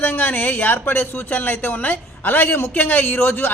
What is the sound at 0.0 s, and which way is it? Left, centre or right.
A man's voice, left.